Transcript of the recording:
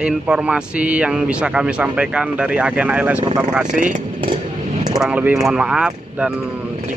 Informasi yang bisa kami sampaikan dari agen ALS Kota Bekasi. Kurang lebih mohon maaf, dan